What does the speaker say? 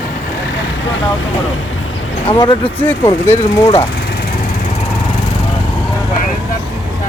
আমার একটু চেক করুন, এটা মোড়া।